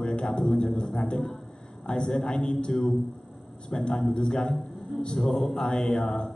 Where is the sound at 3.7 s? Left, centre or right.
Left.